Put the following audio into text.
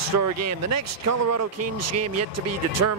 Star game. The next Colorado Kings game yet to be determined.